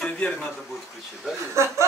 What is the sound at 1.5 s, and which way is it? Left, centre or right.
Speech, right.